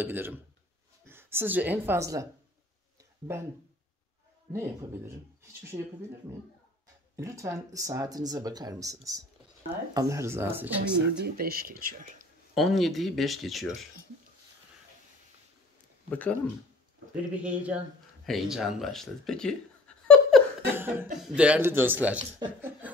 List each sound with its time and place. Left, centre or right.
0.0 s speech: centre
4.5 s speech: centre
11.3 s speech: right
12.5 s speech: centre
16.1 s speech: centre
17.3 s speech: centre
20.1 s a sound: centre
20.6 s cough: centre
21.3 s speech: centre